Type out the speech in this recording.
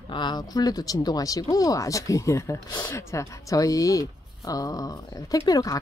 아, 굴레도 진동하시고 아주 그냥. 자, 저희 택배로.